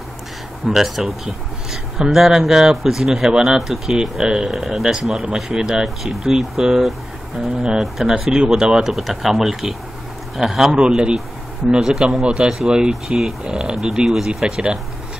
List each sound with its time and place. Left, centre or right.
0.7 s speech: centre
4.5 s speech: centre
8.9 s speech: centre
10.8 s speech: centre